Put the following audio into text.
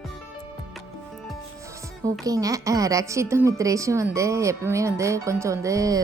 ஓகேங்க. ரக்ஷித்தும் மித்ரேஷும் வந்து எப்பவுமே வந்து கொஞ்சம் வந்து